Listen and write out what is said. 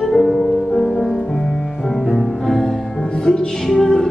Вечер.